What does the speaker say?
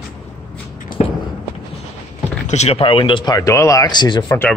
Of course, you got power windows, power door locks. Here's your front driver.